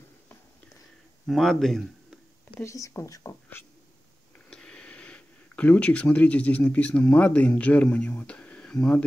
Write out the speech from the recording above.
Made in. Подожди секундочку. Ключик, смотрите, здесь написано Made in Germany. Вот. Made.